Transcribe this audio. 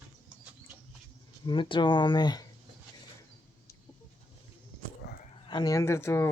મિત્રો, અમે આની અંદર તો.